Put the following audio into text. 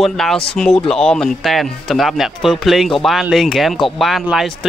ដើរ smooth ល្អមែនតែនសម្រាប់អ្នកធ្វើភ្លេងក៏បានលេងហ្គេមក៏បាន live stream។